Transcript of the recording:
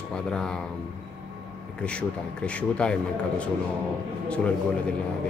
Squadra è cresciuta, è mancato solo il gol del